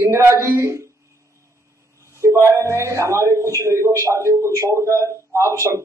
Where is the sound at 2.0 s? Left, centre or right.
Right.